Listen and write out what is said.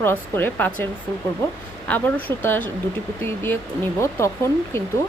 Cross করে 5-এর ফুল করব। আবারও সুতা দুটি পুঁতি দিয়ে নিব, তখন কিন্তু।